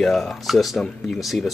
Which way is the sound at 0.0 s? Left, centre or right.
Centre.